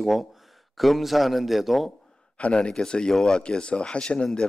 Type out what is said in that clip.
검사하는데도 하나님께서 여호와께서 하시는 대로.